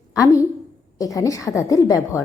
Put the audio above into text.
আমি এখানে সাদা তেল ব্যবহার।